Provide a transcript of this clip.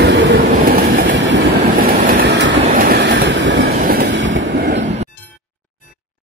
(no speech)